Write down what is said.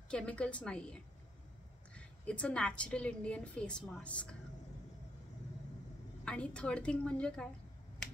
Chemicals नाही आहे. It's a natural Indian face mask. आणि थर्ड थिंग म्हणजे काय?